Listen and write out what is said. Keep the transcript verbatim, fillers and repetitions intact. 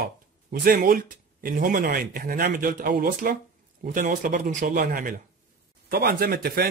وزي ما قلت ان هما نوعين، إحنا هنعمل دلوقتي أول وصله وتاني وصله برضو ان شاء الله هنعملها. طبعا زي ما اتفقنا.